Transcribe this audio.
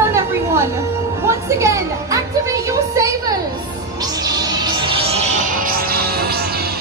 Everyone, once again, activate your sabers!